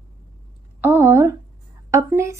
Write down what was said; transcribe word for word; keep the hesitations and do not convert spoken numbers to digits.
और अपने।